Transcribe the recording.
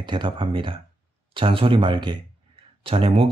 대답합니다. 잔소리 말게. 자네 목이.